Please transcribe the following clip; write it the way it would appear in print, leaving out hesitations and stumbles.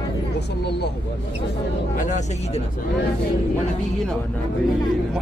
وصلى الله على سيدنا ونبينا.